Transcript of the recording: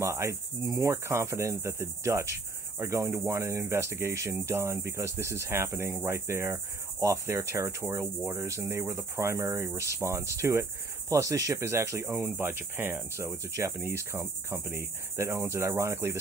I'm more confident that the Dutch are going to want an investigation done because this is happening right there off their territorial waters, and they were the primary response to it. Plus, this ship is actually owned by Japan, so it's a Japanese company that owns it. Ironically, the